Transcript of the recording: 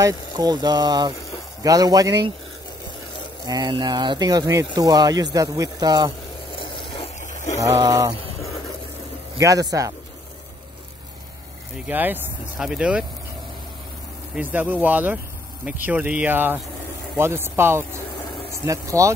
Called gutter whitening, and I think I need to use that with GutterSAP. You guys, that's how we do it. Rinse that with water. Make sure the water spout is not clogged.